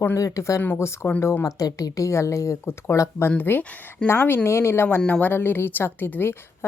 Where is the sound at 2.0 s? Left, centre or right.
Left.